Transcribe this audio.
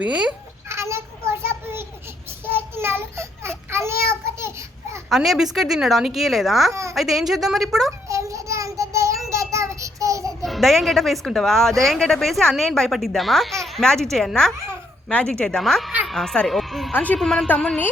అన్నయ్య బిస్కెట్ తిన్నాడు, నీకు ఇయ్యలేదా? అయితే ఏం చేద్దాం మరి ఇప్పుడు? దయ్యం గెటప్ వేసుకుంటావా? దయ్యం గెటప్ వేసి అన్నయ్యని భయపట్టిద్దామా? మ్యాజిక్ చేయన్నా? మ్యాజిక్ చేద్దామా? సరే అంశు, ఇప్పుడు మనం తమ్ముడిని.